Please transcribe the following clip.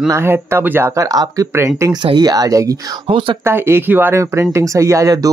है, तब जाकर आपकी प्रिंटिंग सही आ जाएगी। हो सकता है एक ही बार में प्रिंटिंग सही आ जाए, दो।